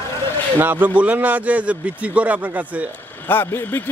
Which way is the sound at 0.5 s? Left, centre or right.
Right.